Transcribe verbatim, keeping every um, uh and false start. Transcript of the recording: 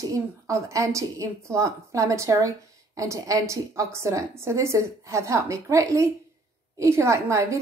Of anti-inflammatory and antioxidant. So this has have helped me greatly. If you like my video,